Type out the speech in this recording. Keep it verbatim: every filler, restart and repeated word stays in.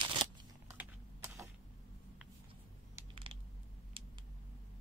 (no speech)